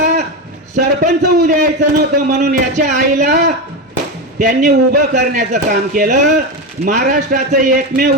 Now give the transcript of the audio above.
सरपंच होऊ द्यायचं नव्हतं, म्हणून याच्या आईला त्यांनी उभं करण्याचं काम केलं. महाराष्ट्राचं एकमेव.